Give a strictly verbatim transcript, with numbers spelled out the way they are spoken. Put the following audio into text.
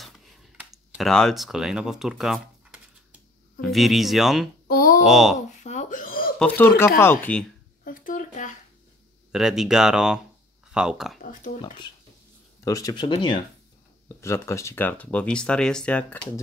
Ralts, kolejna powtórka. Virizion. O, O! V. Powtórka Fałki. Powtórka. Redigaro Fałka. Powtórka. Dobrze. To już cię przegoniłem w rzadkości kart, bo V-Star jest jak.